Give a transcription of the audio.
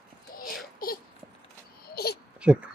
Çık.